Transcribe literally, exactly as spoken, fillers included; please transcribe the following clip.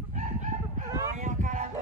Ai, a cara.